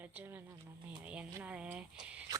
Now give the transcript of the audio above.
요즘은 안 하네요. 옛날에.